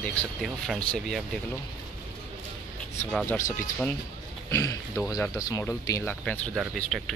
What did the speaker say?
देख सकते हो, फ्रंट से भी आप देख लो। स्वराज 855 2010 मॉडल, 3,65,000 रुपये इस ट्रैक्टर।